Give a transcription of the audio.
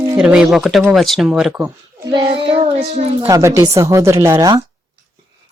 21వ వచనం వరకు. 21వ వచనం. కాబట్టి సహోదరులారా.